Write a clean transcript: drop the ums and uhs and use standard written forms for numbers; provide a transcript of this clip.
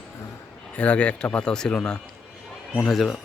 এর আগে একটা পাতাও ছিল না, মনে হয় যে।